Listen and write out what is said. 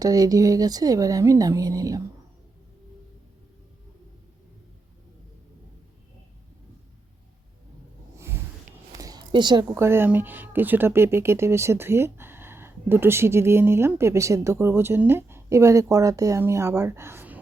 Ready হয়ে গেছে, এবারে আমি নামিয়ে নিলাম। প্রেশার কুকারে আমি কিছুটা পেঁপে কেটে বেছে ধুয়ে দুটো সিটি দিয়ে নিলাম পেঁপে সেদ্ধ করবো জন্যে। এবারে কড়াতে আমি আবার